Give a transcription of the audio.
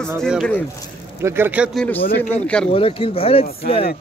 60 درهم. الكركه 62 الكرن. ولكن بحال هاد السلعة.